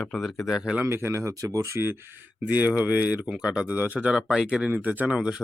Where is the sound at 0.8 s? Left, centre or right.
Right.